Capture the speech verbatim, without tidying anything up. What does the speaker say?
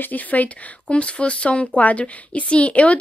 Este efeito como se fosse só um quadro. E sim, eu